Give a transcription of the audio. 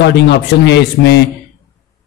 Recording option है इसमें।